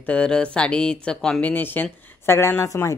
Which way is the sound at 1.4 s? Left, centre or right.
Left.